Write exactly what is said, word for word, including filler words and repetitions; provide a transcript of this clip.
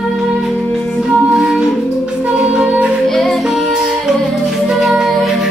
Yeah, yeah.